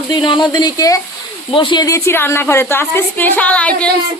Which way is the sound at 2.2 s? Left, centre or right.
Left.